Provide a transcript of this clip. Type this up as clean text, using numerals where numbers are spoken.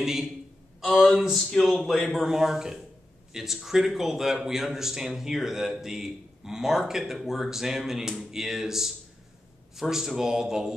In the unskilled labor market, it's critical that we understand here that the market that we're examining is, first of all, the